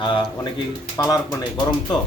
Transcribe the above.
অনেকেই পালার মানে গরম তো।